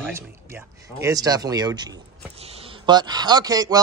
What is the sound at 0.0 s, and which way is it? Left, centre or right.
Speech, centre.